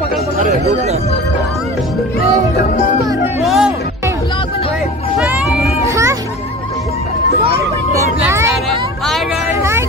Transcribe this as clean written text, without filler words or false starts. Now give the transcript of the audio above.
अरे रुकना।